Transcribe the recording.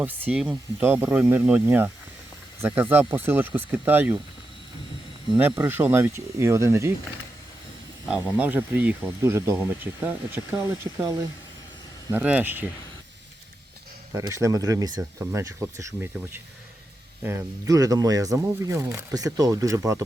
Всім доброго і мирного дня. Заказав посилочку з Китаю. Не пройшов навіть і один рік, а вона вже приїхала. Дуже довго ми чекали, чекали, чекали. Нарешті. Перейшли ми в друге місце, там менше хлопці шумітимуть. Дуже давно я замовив його. Після того дуже багато.